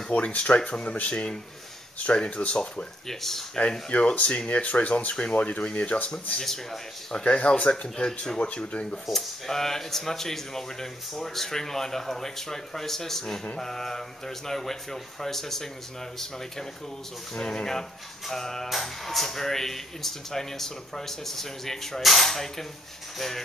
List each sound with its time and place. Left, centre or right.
0.3 s speech: left
3.1 s speech: centre
3.9 s speech: left
6.4 s speech: centre
7.2 s speech: left
9.1 s speech: centre
17.3 s speech: centre